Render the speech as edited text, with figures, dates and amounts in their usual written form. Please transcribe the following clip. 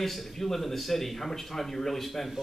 Face it, if you live in the city, how much time do you really spend